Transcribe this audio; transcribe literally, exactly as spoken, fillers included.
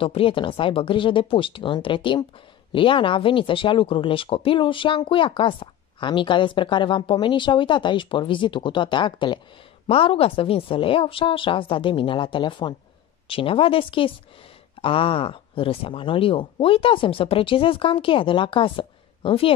O prietenă să aibă grijă de puști. Între timp, Liana a venit să-și ia lucrurile și copilul și a încuiat casa. Amica despre care v-am pomenit și-a uitat aici porvizitul cu toate actele. M-a rugat să vin să le iau și așa ați dat de mine la telefon. Cineva deschis? A, râse Manoliu, uitasem să precizez că am cheia de la casă. În fiecare